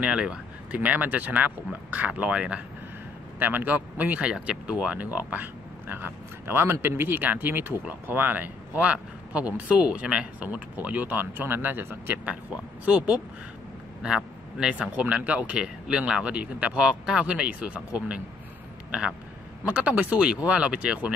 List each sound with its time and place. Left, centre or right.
0.0 s speech: centre; by 12.2 s right
12.3 s speech: centre